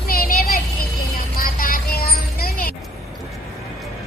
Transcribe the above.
మేమే బతికించినాం. మా తాతయ్య ఉండు.